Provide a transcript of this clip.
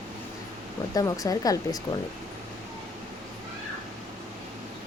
మొత్తం ఒకసారి కలిపేసుకోండి.